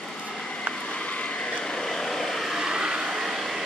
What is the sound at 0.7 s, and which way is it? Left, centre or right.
Vehicle, left.